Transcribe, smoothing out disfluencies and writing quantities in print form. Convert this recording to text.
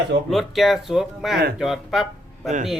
ศพ รถแก่ศพมาจอดปั๊บ บัดนี้